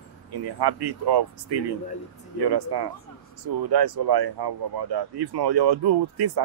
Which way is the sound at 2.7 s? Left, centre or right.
Right.